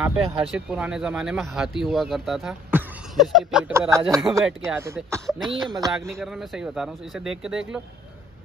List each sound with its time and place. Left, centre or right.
0.0 s a man's voice: centre
6.2 s speech: centre